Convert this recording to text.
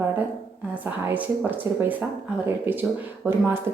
സഹായിച്ച് കുറച്ചൊരു പൈസ അവർ ഏൽപ്പിച്ചു. ഒരു മാസത്തെ.